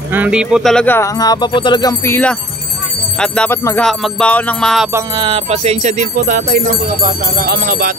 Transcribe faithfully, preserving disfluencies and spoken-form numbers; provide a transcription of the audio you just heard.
Hindi po talaga. Ang haba po talaga ang pila. At dapat mag magbaon ng mahabang ah, pasensya din po, tatay, no? Mga bata lang. Ah, mga bata.